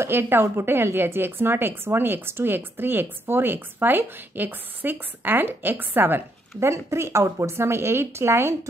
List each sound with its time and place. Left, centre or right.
0.0 s a woman's voice: right